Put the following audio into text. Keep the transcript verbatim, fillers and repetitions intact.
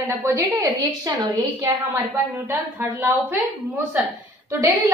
Opposite reaction. और यही क्या है हमारे पास Newton third law of motion. तो डेली।